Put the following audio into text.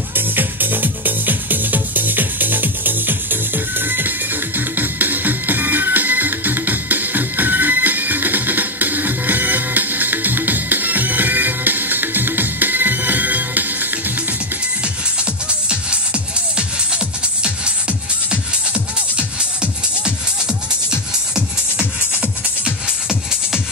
(no speech)